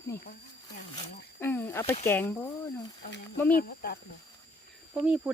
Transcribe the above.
นี่ เอาไปแกงบ่เนาะ เอาหยัง บ่มี มาตัดบ่ บ่มีผู้